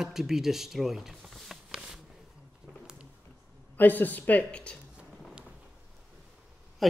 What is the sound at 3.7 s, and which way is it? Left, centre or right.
Speech, left.